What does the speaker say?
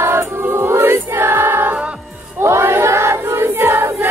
Радуйся, ой, радуйся.